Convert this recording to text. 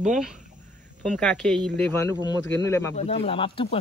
Bon, pou m ka keyi l devan nou, pou m montre nou lè m ap goute l. La, m ap tou pran.